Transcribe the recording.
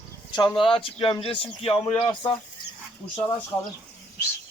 Çanları açıp yemeyeceğiz çünkü yağmur yağarsa kuşlar aç kalır.